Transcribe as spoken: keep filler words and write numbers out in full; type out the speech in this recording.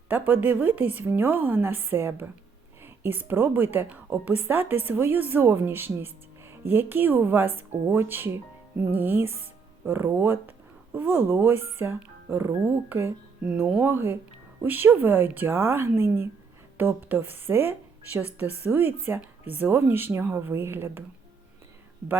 Та подивитись в нього на себе. І спробуйте описати свою зовнішність, які у вас очі, ніс, рот, волосся, руки, ноги, у що ви одягнені, тобто все, що стосується зовнішнього вигляду.